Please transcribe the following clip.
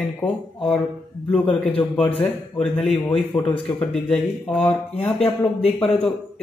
को और blue colour के जो बर्ड्स है ओरिजिनली वही फोटो इसके ऊपर दिख जाएगी। और यहाँ पे आप लोग देख पा रहे हो तो।